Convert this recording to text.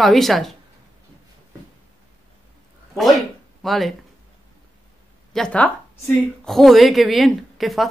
Avisas. Voy. Vale. ¿Ya está? Sí. Joder, qué bien. Qué fácil.